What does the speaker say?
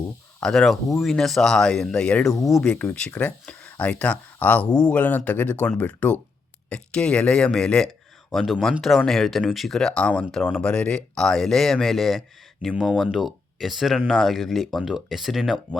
ಅದರ ಹೂವಿನ ಸಹಾಯದಿಂದ ಎರಡು ಹೂವು ಬೇಕು ವೀಕ್ಷಕರೇ, ಆಯಿತಾ? ಆ ಹೂವುಗಳನ್ನು ತೆಗೆದುಕೊಂಡುಬಿಟ್ಟು ಎಕ್ಕೆ ಎಲೆಯ ಮೇಲೆ ಒಂದು ಮಂತ್ರವನ್ನು ಹೇಳ್ತೇನೆ ವೀಕ್ಷಕರೇ. ಆ ಮಂತ್ರವನ್ನು ಬರೆಯಿರಿ. ಆ ಎಲೆಯ ಮೇಲೆ ನಿಮ್ಮ ಒಂದು ಹೆಸರನ್ನಾಗಿರಲಿ, ಒಂದು ಹೆಸರಿನ.